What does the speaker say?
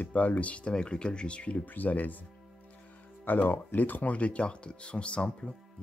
C'est pas le système avec lequel je suis le plus à l'aise. Alors, les tranches des cartes sont simples.